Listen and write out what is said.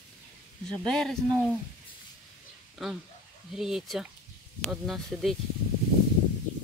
Жабери знову. А, гріється. Одна сидить.